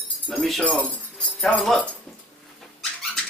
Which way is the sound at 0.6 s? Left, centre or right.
Left.